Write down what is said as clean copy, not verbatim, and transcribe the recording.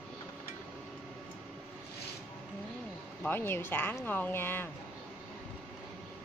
Bỏ nhiều sả nó ngon nha.